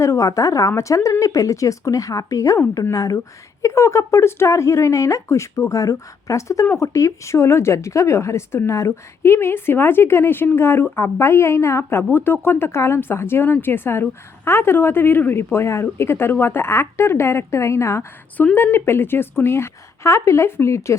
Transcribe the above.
తరువాత రామచంద్రన్ని పెళ్లి చేసుకుని హ్యాపీగా ఉంటున్నారు. ఇక ఒకప్పుడు స్టార్ హీరోయిన్ అయిన ఖుష్బూ గారు ప్రస్తుతం ఒక టీవీ షోలో జడ్జిగా వ్యవహరిస్తున్నారు. ఈమె శివాజీ గణేషన్ గారు అబ్బాయి అయిన ప్రభుతో కొంతకాలం సహజీవనం చేశారు. ఆ తరువాత వీరు విడిపోయారు. ఇక తరువాత యాక్టర్ డైరెక్టర్ అయిన సుందర్ని పెళ్లి చేసుకుని happy life lead చేస్తున్నారు.